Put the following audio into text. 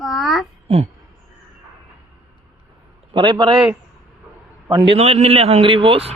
പറയ് പറയ്, വണ്ടിയൊന്നും വരുന്നില്ല. Hungry boss.